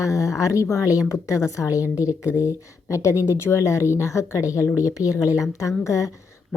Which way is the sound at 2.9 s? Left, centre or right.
Left.